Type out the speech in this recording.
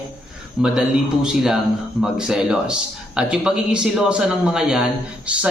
Madali po silang magselos. At yung pagiging selosa ng mga yan, sa